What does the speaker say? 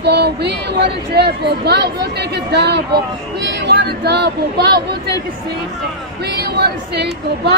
We want a triple, but we'll take a double. We want a double, but we'll take a single. We want a single, but